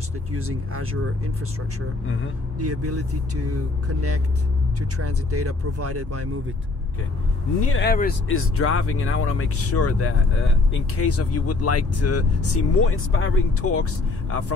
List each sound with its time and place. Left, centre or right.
0.3 s speech: right
2.6 s speech: right
7.7 s speech: left
8.4 s speech: left